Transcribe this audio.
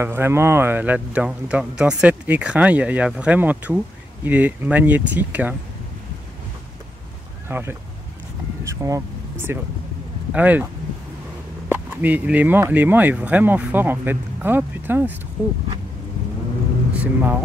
Vraiment là-dedans, dans cet écrin, il y a vraiment tout. Il est magnétique. Alors, je comprends. C'est vrai. Ah ouais. Mais l'aimant est vraiment fort en fait. Oh putain, c'est trop. C'est marrant.